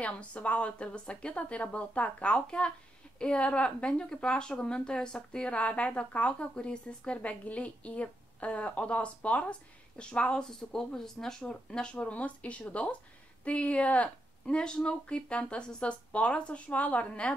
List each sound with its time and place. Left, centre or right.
0.0 s speech: left
11.0 s speech: centre; by 14.1 s left
14.4 s speech: centre